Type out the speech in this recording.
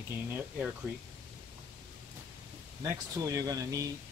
Making aircrete. Next tool you're going to need